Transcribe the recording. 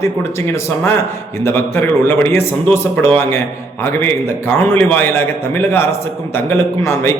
கொடுத்தீங்கன்னு சொன்னா இந்த பக்தர்கள் உள்ளபடியே சந்தோஷப்படுவாங்க. ஆகவே இந்த காணொலி வாயிலாக தமிழக அரசுக்கும் தங்களுக்கும் நான்.